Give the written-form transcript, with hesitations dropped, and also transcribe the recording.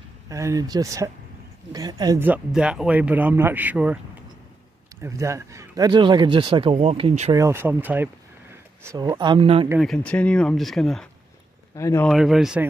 And it just ends up that way, but I'm not sure if that's just like a walking trail of some type. So I'm not going to continue. I'm just going to, I know everybody's saying,